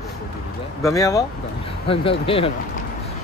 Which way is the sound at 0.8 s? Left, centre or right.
Centre.